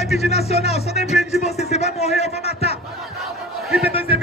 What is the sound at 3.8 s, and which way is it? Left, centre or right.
Speech, left.